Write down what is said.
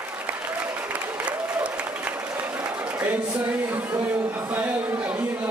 É isso aí, foi o Rafael e Camila.